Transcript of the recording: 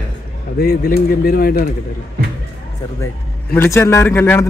അത് ഇതിലും ഗംഭീരമായിട്ട് നടക്കട്ടെ. ചെറുതായിട്ട്. വിളിച്ച എല്ലാവരും കല്യാണത്തിന്.